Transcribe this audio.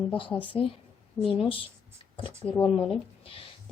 Bahasy minus 41 bolmaly.